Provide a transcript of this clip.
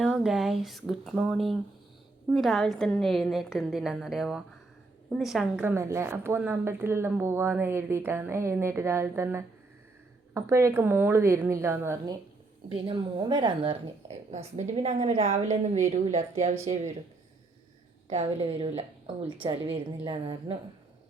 Hello guys, good morning. ഇന്ന് രാവിലെ തന്നെ എഴുന്നേറ്റ് എന്തിനാണെന്നറിയാമോ? ഇന്ന് ശങ്ക്രമല്ലേ, അപ്പോൾ ഒന്ന് അമ്പലത്തിലെല്ലാം പോകാമെന്ന് കരുതിയിട്ടാണ് എഴുന്നേറ്റ് രാവിലെ തന്നെ. അപ്പോഴേക്ക് മോള് വരുന്നില്ല എന്ന് പറഞ്ഞ്, പിന്നെ മോൻ വരാമെന്ന് പറഞ്ഞ്. ഹസ്ബൻഡ് പിന്നെ അങ്ങനെ രാവിലെ ഒന്നും വരൂല, അത്യാവശ്യമേ വരൂ, രാവിലെ വരൂല. വിളിച്ചാൽ വരുന്നില്ല എന്ന് പറഞ്ഞു.